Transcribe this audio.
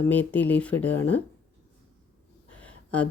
Methi leaf ഇടുകയാണ്.